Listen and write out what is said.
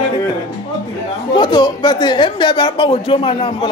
Foto bete embịa bịa kpagwojuo m anya mbụla.